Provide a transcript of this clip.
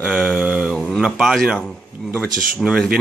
Una pagina dove viene